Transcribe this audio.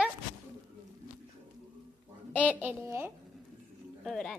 El ele öğren.